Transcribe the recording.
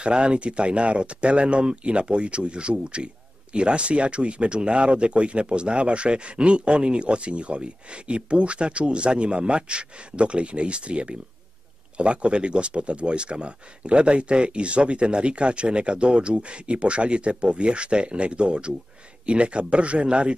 Hraniti taj narod pelenom i napojit ću ih žuči. I rasijat ću ih među narode kojih ne poznavaše ni oni ni oci njihovi. I puštat ću za njima mač dokle ih ne istrijebim. Ovako veli Gospod nad vojskama: gledajte i zovite narikače neka dođu i pošaljite po vješte nek dođu. I neka brže nariču.